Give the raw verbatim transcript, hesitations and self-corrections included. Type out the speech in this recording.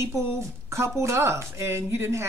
People coupled up and you didn't have